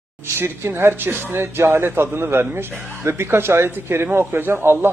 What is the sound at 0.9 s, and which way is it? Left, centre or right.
Speech, right.